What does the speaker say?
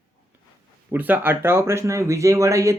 पुढचा 18वा प्रश्न आहे, विजयवाडा येथे.